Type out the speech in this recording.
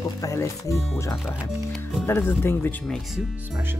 पहले से ही हो जाता है। That is the thing which makes you special.